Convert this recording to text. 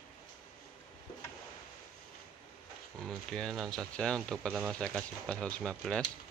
Kemudian langsung saja untuk pertama saya kasih beban 115.